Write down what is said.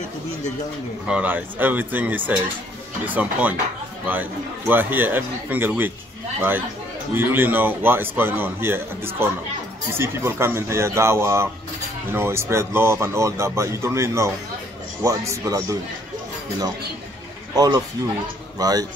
To be in the jungle. All right, everything he says is on point, right? We are here every single week, right? We really know what is going on here at this corner. You see people coming here, dawah, you know, spread love and all that, but you don't really know what these people are doing, you know. All of you, right?